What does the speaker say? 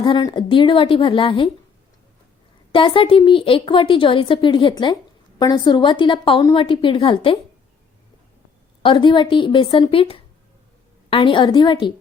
साधारण 1.5 वाटी भरला आहे. त्यासाठी मी 1 वाटी ज्वारीचं पीठ घेतलंय, पण सुरुवातीला 0.75 वाटी पीठ घालते. अर्धी वाटी बेसन पीठ आणि अर्धी वाटी.